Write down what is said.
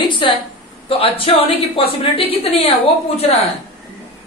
Mix है, तो अच्छे होने की पॉसिबिलिटी कितनी है वो पूछ रहा है।